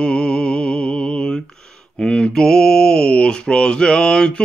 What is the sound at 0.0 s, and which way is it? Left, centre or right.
Mantra, left.